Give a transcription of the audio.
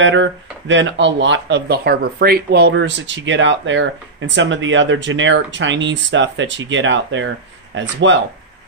Better than a lot of the Harbor Freight welders that you get out there and some of the other generic Chinese stuff that you get out there as well.